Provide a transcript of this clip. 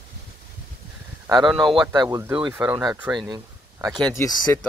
I don't know what I will do if I don't have training. I can't just sit.